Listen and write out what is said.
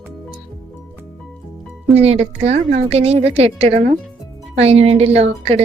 ഇങ്ങനെ എടുക്കുക. നമുക്കിനി ഇത് കെട്ടിടണം. അതിനു വേണ്ടി ലോക്ക്.